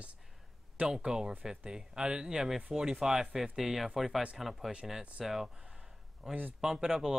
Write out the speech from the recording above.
Don't go over 50. I mean 45, 50, you know, 45 is kind of pushing it. So we just bump it up a little.